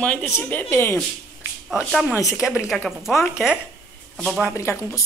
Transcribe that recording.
Mãe desse bebê. Olha o tamanho. Você quer brincar com a vovó? Quer? A vovó vai brincar com você.